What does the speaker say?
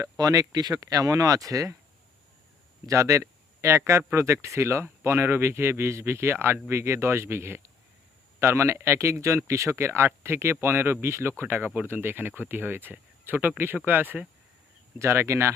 অনেক কৃষক এমনও আছে যাদের একার প্রজেক্ট ছিল 15 বিঘে, 20 বিঘে, 8 বিঘে, 10 বিঘে। তার মানে এক একজন কৃষকের 8 থেকে 15-20 লক্ষ টাকা পর্যন্ত এখানে ক্ষতি হয়েছে। ছোট কৃষকও আছে যারা কিনা।